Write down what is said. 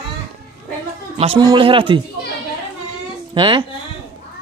Masmu mulih ra, Di? Heh?